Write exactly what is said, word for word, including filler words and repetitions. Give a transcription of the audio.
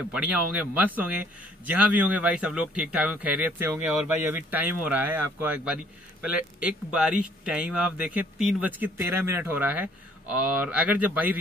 बढ़िया होंगे, मस्त होंगे, जहां भी होंगे भाई सब लोग ठीक ठाक होंगे, खैरियत से होंगे। और भाई अभी टाइम हो रहा है, आपको एक बारी पहले एक बारी टाइम आप देखें, तीन बज के तेरह मिनट हो रहा है। और अगर जब भाई।